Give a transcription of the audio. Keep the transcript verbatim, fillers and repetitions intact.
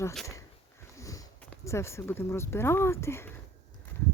Це все будемо розбирати.